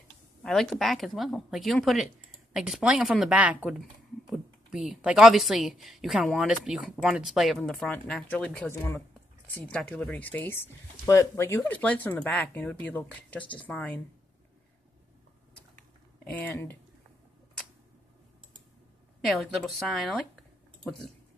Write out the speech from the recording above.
I like the back as well. Like, you can put it, like, displaying it from the back would be, like, obviously, you kind of want it, you want to display it from the front, naturally, because you want to see Statue of Liberty's face. But, like, you can display this from the back, and it would be look just as fine. And, yeah, like, little sign. I like what's